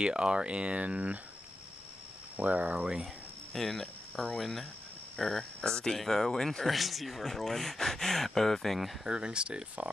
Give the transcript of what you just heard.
We are in, where are we? In Irwin, Steve Irwin. Steve Irwin. Irving. Irving State Forest.